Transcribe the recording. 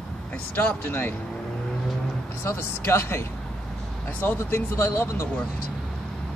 I stopped and I saw the sky. I saw the things that I love in the world.